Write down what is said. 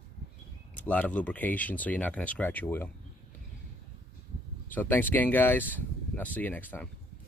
A lot of lubrication, so you're not going to scratch your wheel. So thanks again, guys, and I'll see you next time.